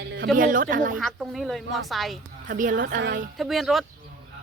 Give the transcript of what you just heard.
ทะเบียนรถอะไร จมูกหักตรงนี้เลยมอไซค์ ทะเบียนรถอะไร ทะเบียนรถ